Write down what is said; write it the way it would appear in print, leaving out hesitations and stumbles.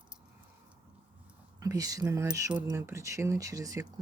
Більше немає жодної причини, через яку